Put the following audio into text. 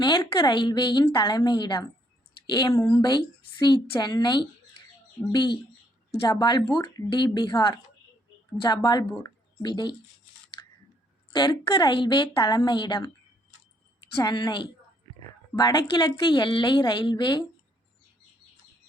மேற்கு ரயில்வேயின் தலைமையிடம்? A Mumbai, C Chennai, B Jabalpur, D Bihar. Jabalpur விடை. தெற்கு ரயில்வே தலைமையிடம் சென்னை. வடகிழக்கு எல்லை ரயில்வே.